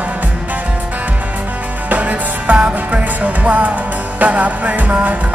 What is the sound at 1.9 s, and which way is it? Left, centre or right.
Music, right.